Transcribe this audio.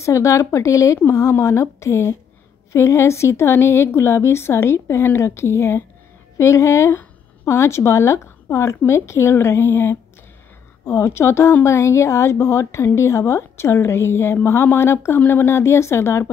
सरदार पटेल एक महामानव थे। फिर है सीता ने एक गुलाबी साड़ी पहन रखी है। फिर है 5 बालक पार्क में खेल रहे हैं। और चौथा हम बनाएंगे आज बहुत ठंडी हवा चल रही है। महामानव का हमने बना दिया, सरदार।